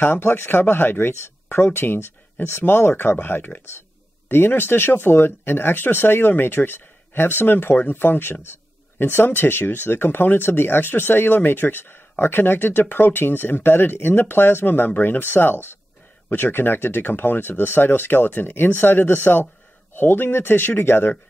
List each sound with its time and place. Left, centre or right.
0.0 s speech: left